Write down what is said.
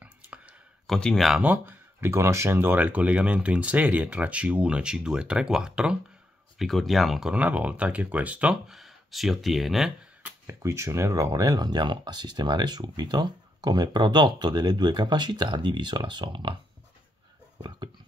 Continuiamo, riconoscendo ora il collegamento in serie tra C1 e C2 3, 4. Ricordiamo ancora una volta che questo si ottiene, e qui c'è un errore, lo andiamo a sistemare subito, come prodotto delle due capacità diviso la somma.